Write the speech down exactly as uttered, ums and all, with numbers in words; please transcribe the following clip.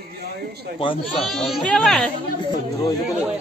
Pansa.